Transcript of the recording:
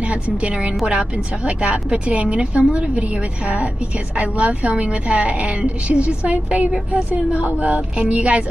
Had some dinner and caught up and stuff like that. But today I'm gonna film a little video with her because I love filming with her and she's just my favorite person in the whole world. And you guys